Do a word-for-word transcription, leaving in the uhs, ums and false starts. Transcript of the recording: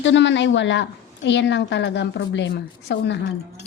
Ito naman ay wala. Ayan lang talaga ang problema sa unahan.